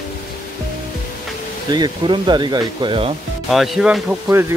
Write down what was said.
여기 구름다리가 있고요. 아, 희방폭포에 지금.